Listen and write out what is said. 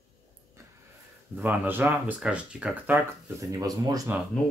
Два ножа. Вы скажете, как так? Это невозможно. Ну,